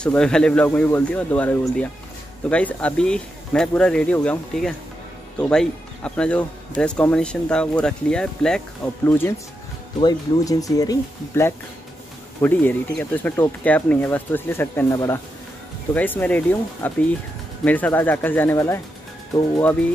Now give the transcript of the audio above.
सुबह वाले ब्लॉग में भी बोल दिया और दोबारा भी बोल दिया। तो गाइस अभी मैं पूरा रेडी हो गया हूँ, ठीक है। तो भाई अपना जो ड्रेस कॉम्बिनेशन था वो रख लिया है, ब्लैक और ब्लू जीन्स। तो भाई ब्लू जीन्स ये रही, ब्लैक हुडी ये रही, ठीक है। तो इसमें टॉप कैप नहीं है बस, तो इसलिए शर्ट पहनना पड़ा। तो गाइस मैं रेडी हूँ। अभी मेरे साथ आज आकाश जाने वाला है, तो वो अभी।